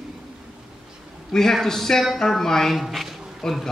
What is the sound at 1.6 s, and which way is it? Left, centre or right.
A man's voice, centre.